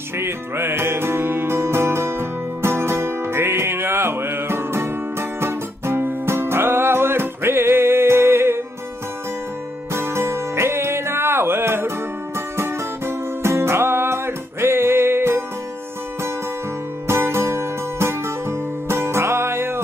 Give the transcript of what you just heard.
Children in our dreams, in our dreams. I